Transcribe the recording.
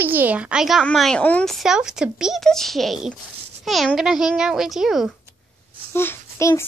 Yeah, I got my own self to be the shade. Hey, I'm gonna hang out with you. Thanks.